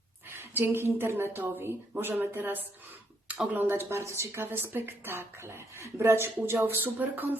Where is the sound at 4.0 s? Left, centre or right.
Right.